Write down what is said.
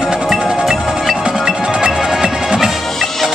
(no speech)